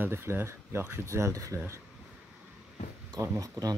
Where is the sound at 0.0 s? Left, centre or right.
Right.